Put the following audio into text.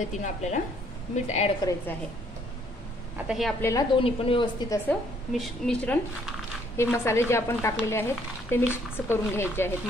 पद्धतीनं आपल्याला मीठ ॲड करायचं आहे. आता हे आपल्याला दोन्ही पण व्यवस्थित असं मिश्रण, हे मसाले जे आपण टाकलेले आहेत ते मिक्स करून घ्यायचे आहेत.